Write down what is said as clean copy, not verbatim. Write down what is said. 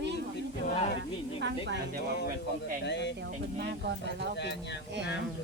ฟังไป แต่ว่าเป็นของแข็ง เดี๋ยวเพิ่นมาก่อนว่าเราเป็นแท้